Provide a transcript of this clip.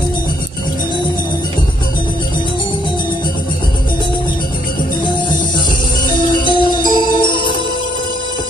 (no speech)